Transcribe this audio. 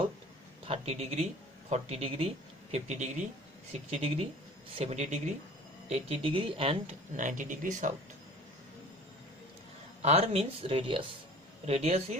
30 degree, 40 degree, 50 degree, 60 degree, 70 degree, 80 degree and 90 degree south. R means radius. Radius is